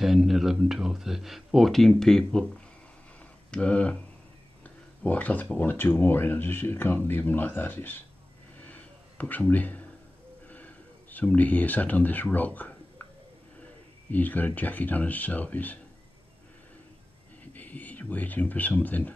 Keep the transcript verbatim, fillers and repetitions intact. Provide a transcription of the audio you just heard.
ten, eleven, twelve, thirteen, fourteen people. Uh, well, I'll have to put one or two more in. I just can't leave them like that. It's put somebody, somebody here sat on this rock. He's got a jacket on himself. He's, he's waiting for something.